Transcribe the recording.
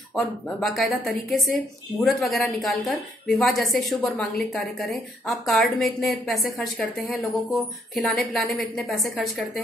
और बाकायदा तरीके से मुहूर्त वगैरह निकालकर विवाह जैसे शुभ और मांगलिक कार्य करें। आप कार्ड में इतने पैसे खर्च करते हैं, लोगों को खिलाने पिलाने में इतने पैसे खर्च करते हैं।